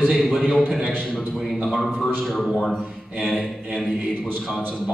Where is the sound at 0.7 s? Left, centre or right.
Right.